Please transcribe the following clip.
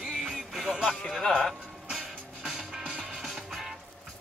We got lucky with that.